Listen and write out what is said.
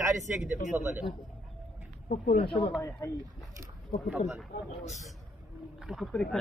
العريس يقدم، تفضل. فكروا يا شباب. الله يحييك. فكروا الطريق. فكروا الطريق.